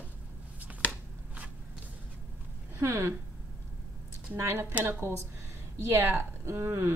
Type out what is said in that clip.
Nine of Pentacles. Yeah.